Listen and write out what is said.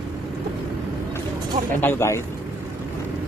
Kain tayo, guys.